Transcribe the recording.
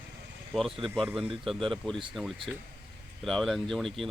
Forest department Chandera പോലീസിനെ വിളിച്ച് രാവിലെ 5 മണിക്ക്.